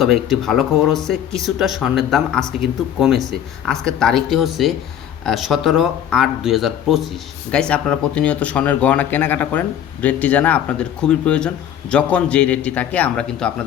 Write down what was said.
তবে একটি ভালো খবর হচ্ছে, কিছুটা স্বর্ণের দাম আজকে কিন্তু কমেছে। আজকের তারিখটি হচ্ছে 17/8/2025। গাইস, আপনারা প্রতিনিয়ত স্বর্ণের গহনা কেনাকাটা করেন, রেটটি জানা আপনাদের খুবই প্রয়োজন। যখন যেই রেটটি থাকে আমরা কিন্তু আপনাদের।